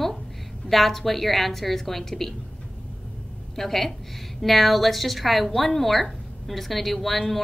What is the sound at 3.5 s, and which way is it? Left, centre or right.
A woman's voice, centre.